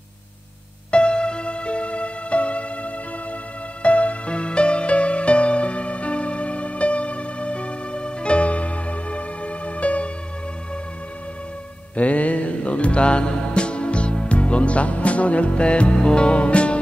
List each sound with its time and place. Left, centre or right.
0.9 s music: left
11.9 s music: left